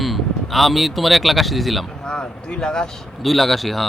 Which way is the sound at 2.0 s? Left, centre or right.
Left.